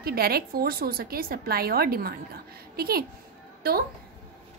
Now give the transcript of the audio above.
कि direct force हो सके सप्लाई और डिमांड का, ठीक है। तो।